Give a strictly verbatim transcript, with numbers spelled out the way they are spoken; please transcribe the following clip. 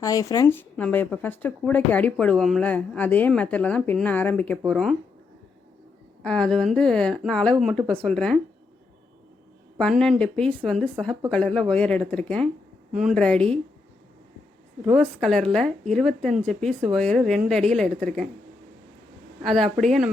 Hi friends, நம்ம இப்போ first கூடைக்கு அடி போடுவோம்ல, அதே மெத்தடில் தான் பின்ன ஆரம்பிக்க போகிறோம். அது வந்து நான் அளவு மட்டும் இப்போ சொல்கிறேன். பன்னெண்டு பீஸ் வந்து சிகப்பு கலரில் ஒயர் எடுத்திருக்கேன், மூன்றரை அடி. ரோஸ் கலரில் இருபத்தஞ்சி பீஸ் ஒயரு ரெண்டு அடியில் எடுத்திருக்கேன். அதை அப்படியே நம்ம.